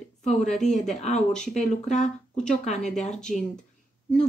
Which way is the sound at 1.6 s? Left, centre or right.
Left.